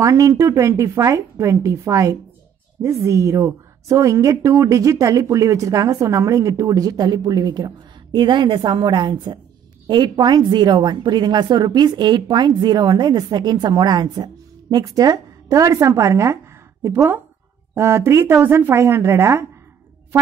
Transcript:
1 into 25 25, இது 0. So இங்கே 2 digit தள்ளி புள்ளி வச்சுருக்காங்க. ஸோ நம்மளும் இங்கே 2 டிஜிட் தள்ளி புள்ளி வைக்கிறோம். இதுதான் இந்த சம்மோட ஆன்சர், 8.01. புரியுதுங்களா? ஸோ ருபீஸ் 8.01 தான் இந்த second சம்மோட answer. Next third sum பாருங்கள். இப்போது 3500.